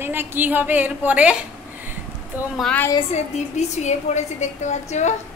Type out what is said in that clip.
জানি না কি হবে এরপরে। তো মা এসে দিব্যি শুয়ে পড়েছে, দেখতে পাচ্ছ।